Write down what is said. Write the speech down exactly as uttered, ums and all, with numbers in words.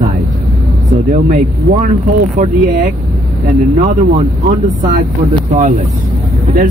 Side. So they'll make one hole for the egg, then another one on the side for the toilet. But there's